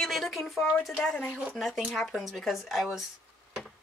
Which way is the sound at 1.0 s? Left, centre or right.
Centre.